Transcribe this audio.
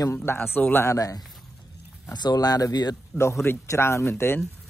ខ្ញុំដាក់អាសូឡាដែរអាសូឡាដែលវាដុះរីកច្រើនមែនទែន។